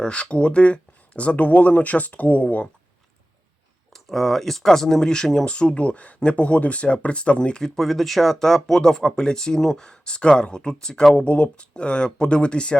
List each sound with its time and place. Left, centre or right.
0.0 s speech: centre
3.9 s speech: centre; by 7.6 s left
7.6 s speech: centre